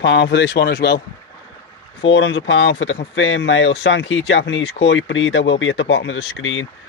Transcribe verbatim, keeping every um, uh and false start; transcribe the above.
Pound for this one as well. four hundred pounds for the confirmed male Sanke Japanese koi breeder will be at the bottom of the screen.